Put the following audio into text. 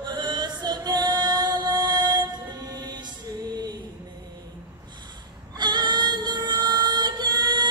Were so gallantly streaming, and the rocket.